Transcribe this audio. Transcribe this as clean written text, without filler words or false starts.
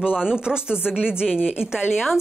Была, ну просто загляденье. Итальянская.